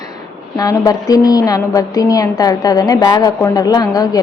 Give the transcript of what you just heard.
ನಾನು ಬರ್ತೀನಿ, ನಾನು ಬರ್ತೀನಿ ಅಂತ ಹೇಳ್ತಾ ಇದ್ದಾನೆ. ಬ್ಯಾಗ್ ಹಾಕ್ಕೊಂಡಾರಲ್ಲ, ಹಾಗಾಗಿ.